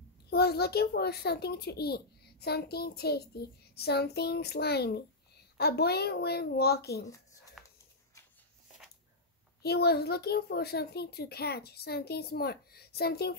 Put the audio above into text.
He was looking for something to eat, something tasty, something slimy. A boy went walking. He was looking for something to catch, something smart, something.